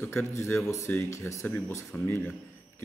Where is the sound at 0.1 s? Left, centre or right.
Left.